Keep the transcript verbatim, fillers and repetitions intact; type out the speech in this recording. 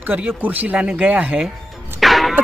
करिए, कुर्सी लाने गया है।